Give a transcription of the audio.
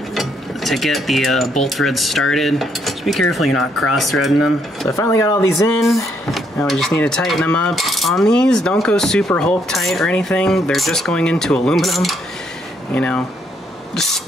To get the bolt threads started, just be careful you're not cross-threading them. So I finally got all these in. Now we just need to tighten them up. On these, don't go super Hulk tight or anything. They're just going into aluminum. You know, just